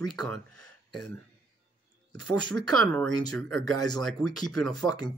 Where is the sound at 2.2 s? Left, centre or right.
Centre.